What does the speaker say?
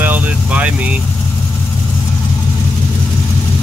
Welded by me.